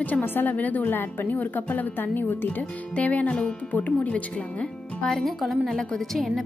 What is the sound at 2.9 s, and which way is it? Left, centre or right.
A woman's voice, left.